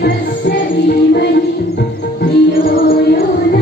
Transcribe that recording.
धीमहि धियो यो।